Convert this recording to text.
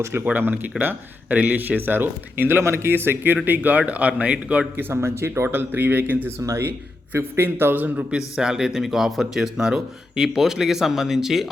పోస్టులు కూడా మనకి ఇక్కడ రిలీజ్ చేశారు. ఇందులో మనకి security guard are night గార్డ్కి సంబంధించి టోటల్ 3 వేకెన్సీస్ ఉన్నాయి. 15,000 రూపీస్ శాలరీ అయితే మీకు ఆఫర్ చేస్తున్నారు. ఈ పోస్టులకి సంబంధించి.